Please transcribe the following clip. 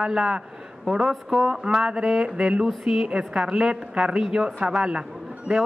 Zavala Orozco, madre de Lucy Scarlett Carrillo Zavala, de